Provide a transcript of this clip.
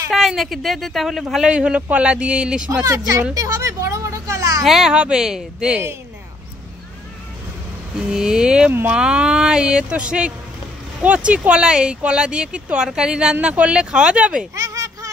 তাই নাকি? দে দে, তাহলে ভালোই হলো, কলা দিয়ে ইলিশ মাছের ঝোল। হবে বড় বড় কলা। হ্যাঁ হবে, দে। এ মা, এ তো সেই কচি কলা, এই কলা দিয়ে কি তরকারি রান্না করলে খাওয়া যাবে? হ্যাঁ হ্যাঁ।